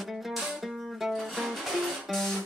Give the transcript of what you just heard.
(no speech)